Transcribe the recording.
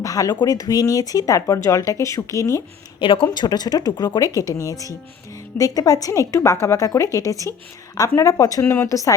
ভালো করে ধুয়ে নিয়েছি, তারপর জলটাকে শুকিয়ে নিয়ে এরকম ছোট ছোট টুকরো করে কেটে নিয়েছি। দেখতে পাচ্ছেন একটু বাঁকা বাঁকা করে কেটেছি। আপনারা পছন্দ মতো।